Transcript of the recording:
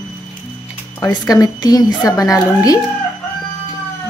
और इसका मैं 3 हिस्सा बना लूँगी।